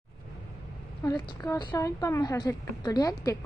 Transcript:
Hola chicos, hoy vamos a hacer tutorial de